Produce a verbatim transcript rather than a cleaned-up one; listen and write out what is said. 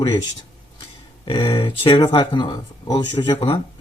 Buraya eşit. Ee, çevre farkını oluşturacak olan.